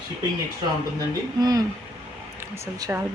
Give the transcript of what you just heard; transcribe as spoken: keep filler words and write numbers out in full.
Shipping extra ఉంటుందండి. మ్మ్. అసలు చాలా.